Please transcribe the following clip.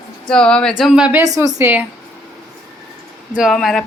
જો હવે જમવા બેસવું છે. જો અમારા.